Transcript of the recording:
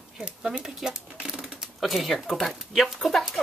Here, let me pick you up. Okay, here, go back. Yep, go back.